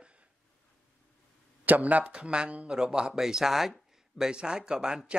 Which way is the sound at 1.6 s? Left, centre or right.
Right.